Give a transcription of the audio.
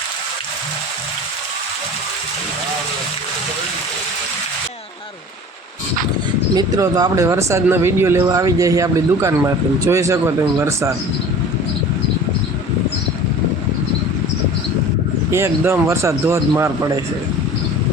મિત્રો, તો આપણે વરસાદનો વિડીયો લેવા આવી જાય છીએ આપણી દુકાનમાં. તમે જોઈ શકો તમે વરસાદ, એકદમ વરસાદ ધોધમાર પડે છે.